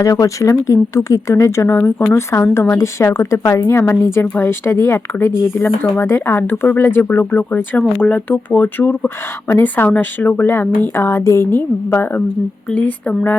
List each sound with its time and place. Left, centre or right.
0.0 s speech: left
1.8 s speech: left
2.4 s a woman's voice: left
11.5 s speech: left